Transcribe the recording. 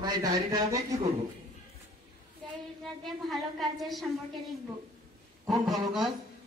এই ডায়েরিটাতে কি করবো? ডায়েরিটাতে ভালো কাজের সম্পর্কে লিখবো। কোন ভালো কাজ?